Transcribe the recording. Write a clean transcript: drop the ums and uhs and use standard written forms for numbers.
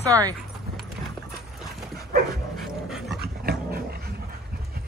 Sorry.